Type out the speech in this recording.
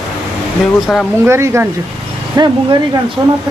बेगूसराय मुंगेरीगंज, नहीं मुंगेरीगंज सोना।